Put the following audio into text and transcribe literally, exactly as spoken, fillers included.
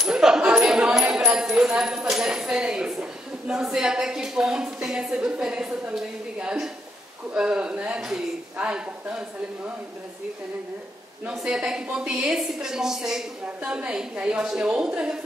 Alemanha e Brasil, né, para fazer a diferença. Não sei até que ponto tem essa diferença também, obrigada. Uh, né, de ah, importância, Alemanha, Brasil, né, né? Não sei até que ponto tem esse preconceito também, que aí eu acho que é outra reflexão.